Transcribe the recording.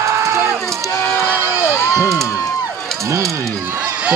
10, 9.